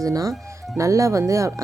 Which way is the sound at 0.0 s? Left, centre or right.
Right.